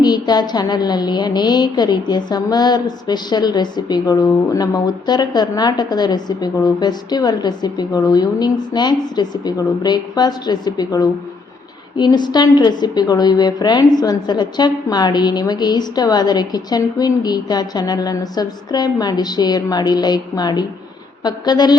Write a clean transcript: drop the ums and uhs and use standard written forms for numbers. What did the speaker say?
ಗೀತಾ ಚಾನಲ್ನಲ್ಲಿ ಅನೇಕ ರೀತಿಯ ಸಮ್ಮರ್ ಸ್ಪೆಷಲ್ ರೆಸಿಪಿಗಳು, ನಮ್ಮ ಉತ್ತರ ಕರ್ನಾಟಕದ ರೆಸಿಪಿಗಳು, festival ರೆಸಿಪಿಗಳು, evening snacks ರೆಸಿಪಿಗಳು, breakfast ರೆಸಿಪಿಗಳು, instant ರೆಸಿಪಿಗಳು ಇವೆ ಫ್ರೆಂಡ್ಸ್. ಒಂದ್ಸಲ ಚೆಕ್ ಮಾಡಿ. ನಿಮಗೆ ಇಷ್ಟವಾದರೆ ಕಿಚನ್ ಕ್ವೀನ್ ಗೀತಾ ಚಾನಲನ್ನು ಸಬ್ಸ್ಕ್ರೈಬ್ ಮಾಡಿ, ಶೇರ್ ಮಾಡಿ, ಲೈಕ್ ಮಾಡಿ. ಪಕ್ಕದಲ್ಲೇ.